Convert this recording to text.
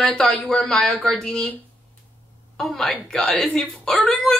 I thought you were Maya Gardini. Oh my god, is he flirting with